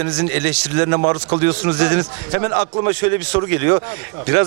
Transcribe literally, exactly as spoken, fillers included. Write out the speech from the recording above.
Eleştirilerine maruz kalıyorsunuz dediniz. Hemen aklıma şöyle bir soru geliyor. Biraz